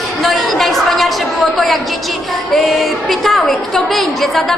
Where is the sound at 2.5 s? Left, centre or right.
Centre.